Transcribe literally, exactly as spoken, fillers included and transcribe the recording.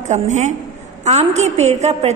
कम है। आम के पेड़ का।